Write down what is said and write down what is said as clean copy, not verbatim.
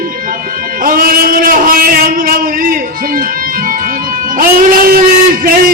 আমার মনে হয় আমরা বুঝি সেই।